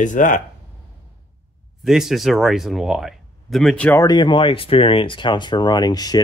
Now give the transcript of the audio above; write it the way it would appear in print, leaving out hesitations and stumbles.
Is that. This is the reason why. The majority of my experience comes from running shit.